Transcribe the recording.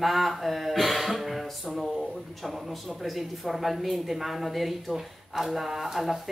Ma sono, diciamo, non sono presenti formalmente, ma hanno aderito all'appello.